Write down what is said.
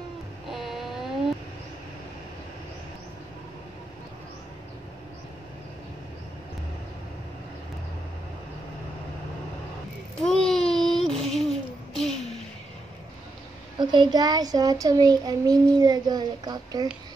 Okay guys, so how to make a mini Lego helicopter.